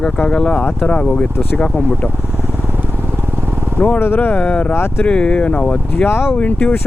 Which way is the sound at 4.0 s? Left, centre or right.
Left.